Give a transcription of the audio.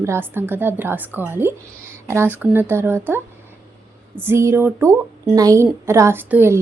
రాస్తాం కదా, అది రాసుకోవాలి. రాసుకున్న తర్వాత 0 to 9 రాస్తూ.